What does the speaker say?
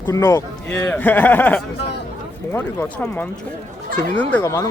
Good luck. 예. 동아리가 참 많죠? 재밌는 데가 많은.